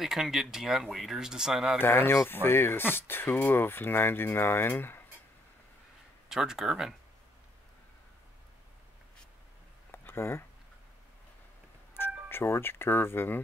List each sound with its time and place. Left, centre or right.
0.0 s speech: centre
1.8 s speech: left
6.2 s speech: centre
9.8 s a sound: left
12.3 s speech: left